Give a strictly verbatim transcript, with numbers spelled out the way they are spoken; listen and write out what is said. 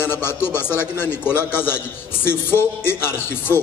Na bato basalaki na Nicolas Kazadi, c'est faux et archi faux.